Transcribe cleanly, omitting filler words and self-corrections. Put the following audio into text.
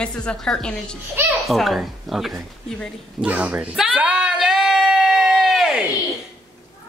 Messes up her energy. Okay, okay. You ready? Yeah, I'm ready. Sally!